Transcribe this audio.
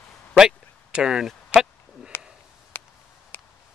Right turn, hut.